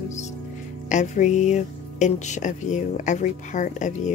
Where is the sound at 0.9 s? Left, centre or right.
Centre.